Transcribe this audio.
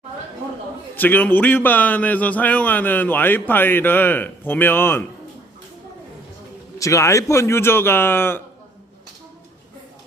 지금 우리 반에서 사용하는 와이파이를 보면 지금 아이폰 유저가